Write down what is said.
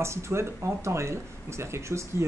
Un site web en temps réel, donc c'est-à-dire quelque chose qui